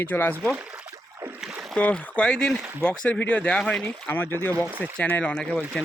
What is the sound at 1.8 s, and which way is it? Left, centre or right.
Speech, centre.